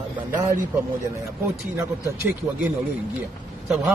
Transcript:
Bandari pamoja na airport, nako tutacheki wageni walioingia, sababu.